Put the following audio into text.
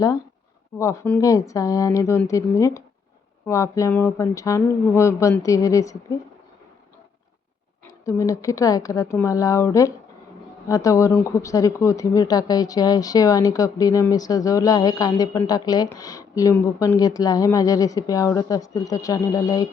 वाफून घ्यायचं आहे आणि 2-3 मिनिट वाफल्यामुळं पण छान बनते ही रेसिपी. तुम्ही नक्की ट्राय करा, तुम्हाला आवडेल. आता वरून खूप सारी कोथिंबीर टाकायची आहे. शेव आणि ककडीनं मी सजवलं आहे. कांदे पण टाकले, लिंबू पण घेतला आहे. माझ्या रेसिपी आवडत असतील तर चॅनलला लाईक.